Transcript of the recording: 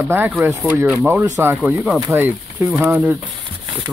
A backrest for your motorcycle, you're going to pay $200 to